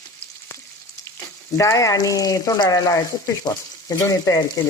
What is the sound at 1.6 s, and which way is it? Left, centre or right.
Speech, left.